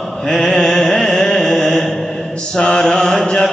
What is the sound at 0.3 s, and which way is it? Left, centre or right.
Mantra, centre.